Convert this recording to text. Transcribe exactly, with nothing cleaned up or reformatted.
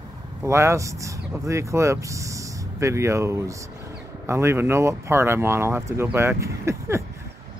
The last of the eclipse videos. I don't even know what part I'm on. I'll have to go back.